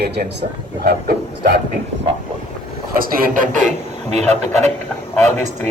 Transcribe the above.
Agents, you have to start the mock poll. First ఏంటంటే, we have to connect all these three.